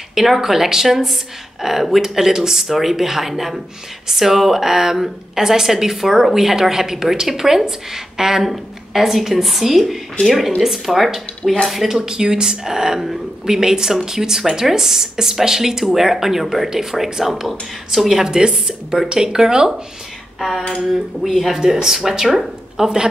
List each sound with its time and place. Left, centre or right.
0.1 s a woman's voice: centre
12.0 s a woman's voice: right
19.1 s a woman's voice: right
20.3 s a sound: centre
20.8 s a woman's voice: centre
22.8 s a woman's voice: right